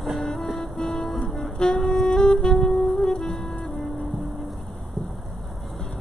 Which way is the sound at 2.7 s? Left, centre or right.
Centre.